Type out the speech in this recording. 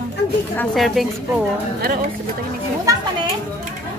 Ang serving spoon. Ara oh, butang ini. Butang pa ni.